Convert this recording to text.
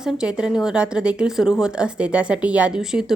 चैत्र नवरात्र देखील सुरू होत असते. त्यासाठी या दिवशी.